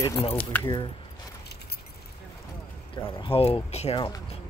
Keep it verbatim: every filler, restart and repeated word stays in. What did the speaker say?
Getting over here. Got a whole camp.